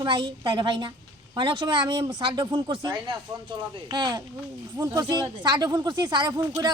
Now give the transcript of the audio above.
সময় তাইরে পাই না। অনেক সময় আমি স্যারকে ফোন করছি, হ্যাঁ ফোন করছি, স্যারকে ফোন করছি, স্যারে ফোন করে।